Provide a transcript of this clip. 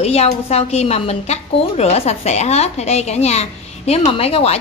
Dâu sau khi mà mình cắt cuống rửa sạch sẽ hết thì đây cả nhà, nếu mà mấy cái quả.